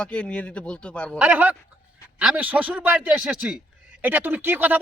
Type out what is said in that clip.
নিয়ে দিতে বলতে পারবো না। আরে হোক, আমি শ্বশুর বাড়িতে এসেছি, এটা তুমি কি কথা?